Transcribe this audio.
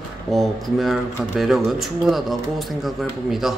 구매할 매력은 충분하다고 생각을 해봅니다.